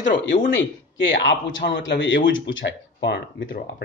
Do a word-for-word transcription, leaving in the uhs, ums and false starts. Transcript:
મિત્રો, એવું નહીં કે આ પૂછાણું એટલે હવે એવું જ પૂછાય, પણ મિત્રો આપણે.